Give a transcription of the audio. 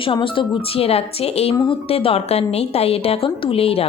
সমস্ত গুছিয়ে রাখছে, এই মুহূর্তে দরকার নেই, তাই এটা এখন তুলেই রাখ।